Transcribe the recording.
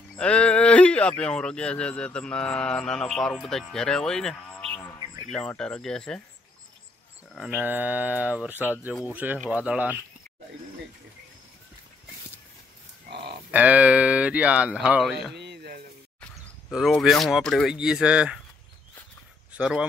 એ આ ભેહું રગે છે, જે તમને નાના પારું બધા ઘેરે હોય ને એટલા માટે રગે છે. અને વરસાદ જેવું છે, વાદળા. તો જો ભેહું આપણે વહી ગઈ છે સરવા.